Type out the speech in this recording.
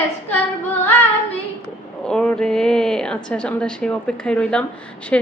করব আমি। ওরে আচ্ছা, আমরা সেই অপেক্ষায় রইলাম।